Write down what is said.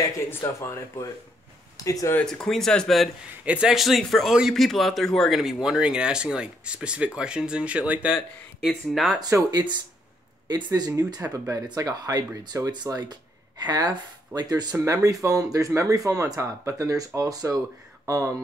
Jacket and stuff on it, but it's a queen size bed. It's actually, for all you people out there who are going to be wondering and asking like specific questions and shit like that, it's not, so it's this new type of bed. It's like a hybrid. So it's like half, like there's some memory foam, there's memory foam on top, but then there's also